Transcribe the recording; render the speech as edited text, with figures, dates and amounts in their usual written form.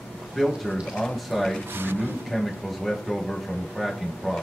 Filters on site to remove chemicals left over from the fracking process.